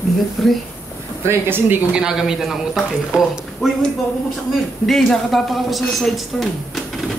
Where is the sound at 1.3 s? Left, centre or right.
Right.